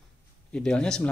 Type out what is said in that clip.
Idealnya